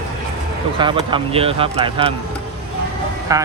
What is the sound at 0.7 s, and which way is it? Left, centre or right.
Speech, centre.